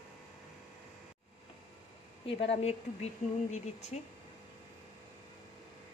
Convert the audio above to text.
এবার আমি একটু বিট নুন দিয়ে দিচ্ছি।